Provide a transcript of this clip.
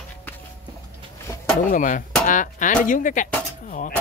Đúng rồi mà. Nó dướng cái cây.